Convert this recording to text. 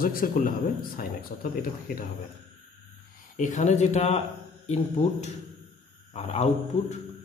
এক্সের করলে হবে সাইন এক্স, অর্থাৎ এটা থেকে এটা হবে। এখানে যেটা ইনপুট আর আউটপুট।